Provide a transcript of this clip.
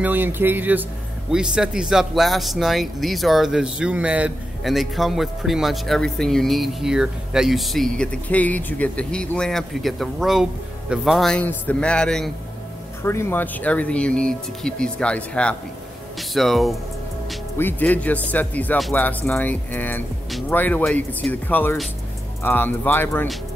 Million cages. We set these up last night. These are the ZooMed, and they come with pretty much everything you need here that you see. You get the cage, you get the heat lamp, you get the rope, the vines, the matting, pretty much everything you need to keep these guys happy. So we did just set these up last night, and right away you can see the colors, the vibrant.